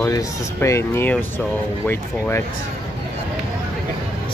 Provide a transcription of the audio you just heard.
This is pretty new, so wait for it.